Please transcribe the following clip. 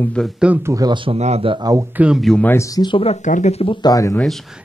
tanto relacionada ao câmbio, mas sim sobre a carga tributária, não é isso?